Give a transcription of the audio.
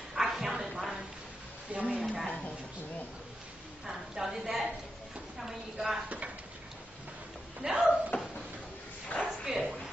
I counted mine. See how many I got. Y'all did that? How many you got? No? That's good.